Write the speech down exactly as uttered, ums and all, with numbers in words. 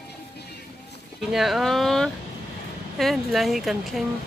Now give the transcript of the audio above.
Ina aw he tilai hi kan thleng.